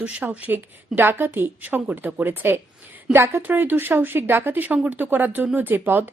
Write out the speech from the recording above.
দুঃসাহসিক ডাকাতি সংগঠিত করেছে। ডাকাতরা এই দুঃসাহসিক ডাকাতি সংগঠিত করার জন্য যে পথ